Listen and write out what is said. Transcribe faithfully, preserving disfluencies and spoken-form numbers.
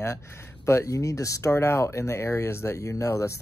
But you need to start out in the areas that you know. That's